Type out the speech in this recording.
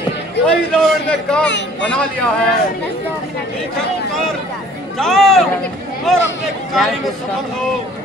वही रावण ने काम बना लिया है। ठीक है पुकार, जाओ और अपने कार्य में सफल हो।